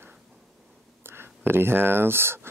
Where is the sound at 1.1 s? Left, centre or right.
Right.